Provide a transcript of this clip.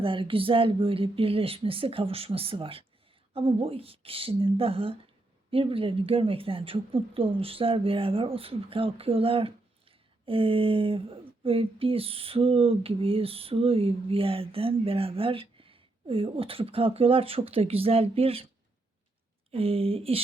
Güzel böyle birleşmesi, kavuşması var. Ama bu iki kişinin daha birbirlerini görmekten çok mutlu olmuşlar. Beraber oturup kalkıyorlar. Böyle bir su gibi, sulu gibi bir yerden beraber oturup kalkıyorlar. Çok da güzel bir iş.